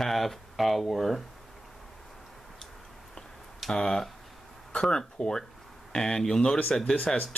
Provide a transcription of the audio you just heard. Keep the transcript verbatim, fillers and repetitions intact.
Have our uh, current port, and you'll notice that this has